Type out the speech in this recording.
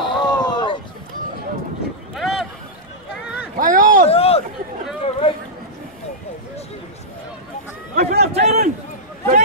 Play on! Open up, Taylor!